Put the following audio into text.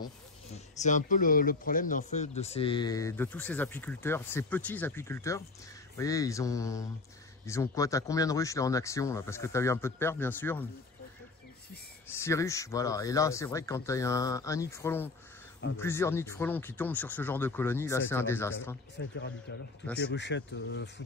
C'est un peu le problème en fait, de tous ces apiculteurs, ces petits apiculteurs. Vous voyez, ils ont quoi? T'as combien de ruches là en action là? Parce que tu as eu un peu de perte, bien sûr. 6 ruches, voilà. Et là, c'est vrai que quand tu as un nid de frelons ou plusieurs nids de frelons qui tombent sur ce genre de colonie, là, c'est un désastre. Hein. Ça a été radical. Toutes les ruchettes.